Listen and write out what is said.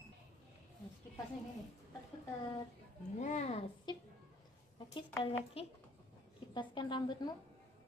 Nah, kipasnya gini, putar-putar. Nah, sip. Lagi sekali lagi, kipaskan rambutmu.